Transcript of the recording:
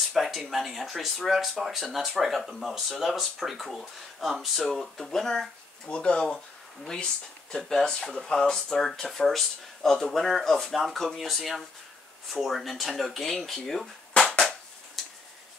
Expecting many entries through Xbox, and that's where I got the most, so that was pretty cool. So the winner will go least to best for the piles, third to first. The winner of Namco Museum for Nintendo GameCube.